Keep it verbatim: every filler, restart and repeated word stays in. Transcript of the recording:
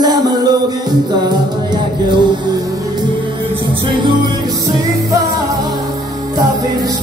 Lad mig lukke en dør, jeg kan åbne en ny til ting, du ikke har set før. Der findes.